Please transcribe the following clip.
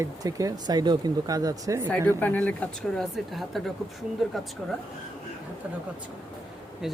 থেকে সাইডেও কিন্তু কাজ আছে। সাইডেও প্যানেলে কাজ করা আছে। এটা হাতাটা খুব সুন্দর কাজ করা, হাতাটাও কাজ করা। এই।